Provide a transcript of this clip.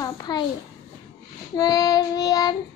20មេរៀន។